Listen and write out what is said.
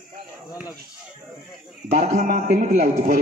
ବାରଖା ମା, କେମିତି ଲାଗୁଛି?